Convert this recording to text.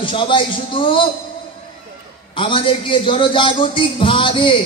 সবাই শুধু আমাদেরকে জড়জাগতিক ভাবে।